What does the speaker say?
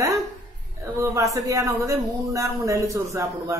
வசதியானவங்க தான் 3 நேரமும் நெல் சோறு சாப்பிடுவாங்க.